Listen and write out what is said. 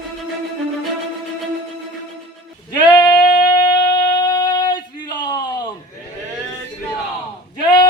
Jai Sriram, Jai.